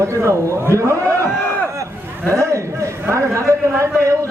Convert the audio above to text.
હે, કારણ જગતની માલમાં એવું.